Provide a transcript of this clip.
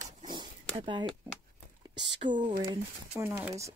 about scoring when I was